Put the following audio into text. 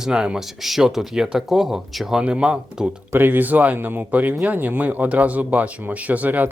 Дізнаємось, що тут є такого, чого нема тут. При візуальному порівнянні ми одразу бачимо, що зарядка